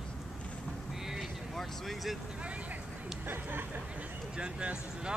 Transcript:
Mark swings it. Jen passes it up.